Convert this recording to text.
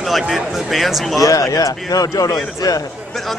Like the bands you love. like, Yeah, yeah. No, totally. Like, but on